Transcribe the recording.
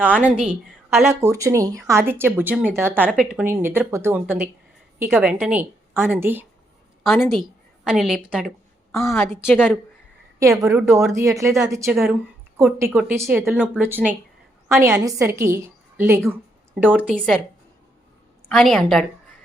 ఆనంది అలా కూర్చుని ఆదిత్య భుజం మీద తల పెట్టుకుని నిద్రపోతూ ఉంటుంది. ఇక వెంటనే ఆనంది ఆనంది అని లేపుతాడు. ఆ ఆదిత్య గారు, ఎవరూ డోర్ తీయట్లేదు ఆదిత్య గారు, కొట్టి కొట్టి చేతులు నొప్పులు వచ్చినాయి అని అనేసరికి లేగు, డోర్ తీశారు అని అంటాడు.